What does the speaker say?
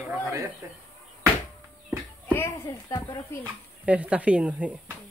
Ese está pero fino. Ese está fino, sí.